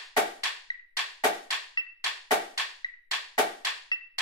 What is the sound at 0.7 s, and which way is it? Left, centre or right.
Music, centre.